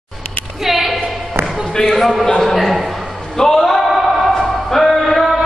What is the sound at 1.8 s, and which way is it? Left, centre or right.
Speech, centre.